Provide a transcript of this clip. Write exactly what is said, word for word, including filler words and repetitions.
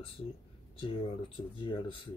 スリー、ジーアールツー、ジーアールスリー。